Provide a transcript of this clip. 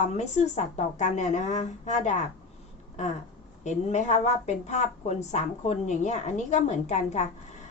ไม่ซื่อสัตย์ต่อกันเนี่ยนะคะห้าดาบ เห็นไหมคะว่าเป็นภาพคนสามคนอย่างเงี้ยอันนี้ก็เหมือนกันค่ะ